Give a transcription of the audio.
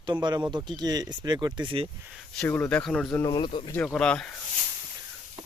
সপ্তমবারের মতো কী কী স্প্রে করতেছি সেগুলো দেখানোর জন্য মূলত ভিডিও করা।